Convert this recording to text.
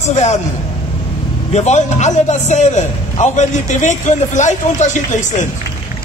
Zu werden. Wir wollen alle dasselbe, auch wenn die Beweggründe vielleicht unterschiedlich sind.